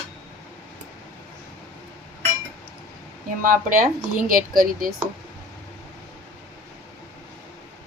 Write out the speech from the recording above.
એમાં આપણે આ હિંગ એડ કરી દઈશું.